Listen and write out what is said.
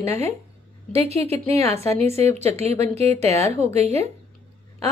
है। देखिए कितनी आसानी से चकली बनके तैयार हो गई है।